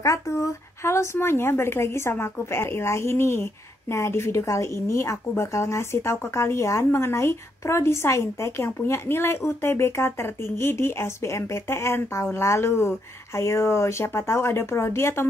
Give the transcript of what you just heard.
Wabarakatuh. Halo semuanya, balik lagi sama aku PR Ilahi nih. Nah, di video kali ini aku bakal ngasih tahu ke kalian mengenai Prodi Saintek yang punya nilai UTBK tertinggi di SBMPTN tahun lalu. Hayo, siapa tahu ada prodi atau